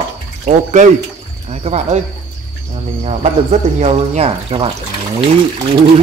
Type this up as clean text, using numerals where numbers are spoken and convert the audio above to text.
Ok. Đấy, các bạn ơi, mình bắt được rất là nhiều rồi nha các bạn. Đấy.